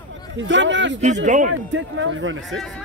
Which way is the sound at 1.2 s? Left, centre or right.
Right.